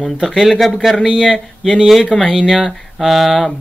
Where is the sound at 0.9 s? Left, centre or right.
Centre.